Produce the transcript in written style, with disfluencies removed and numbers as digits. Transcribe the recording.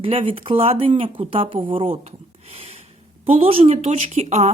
Для відкладення кута повороту. Положення точки А.